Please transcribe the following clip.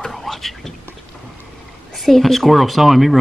See if that squirrel saw him, he